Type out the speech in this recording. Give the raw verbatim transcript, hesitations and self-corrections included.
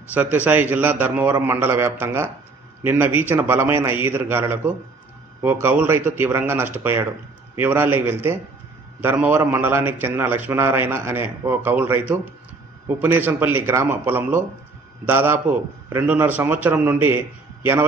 సత్యసాయి జిల్లా ధర్మవరం మండల వ్యాప్తంగా నిన్న వీచిన బలమైన ఈదురుగాలులకు ఓ కౌలు రైతు తీవ్రంగా నష్టపోయాడు. వివరాల్లోకి వెళ్తే ధర్మవరం మండలానికి చెందిన లక్ష్మీనారాయణ అనే ఓ కౌలు రైతు ఉప్పునేసంపల్లి గ్రామ పొలంలో దాదాపు రెండున్నర సంవత్సరం నుండి ఎనభై.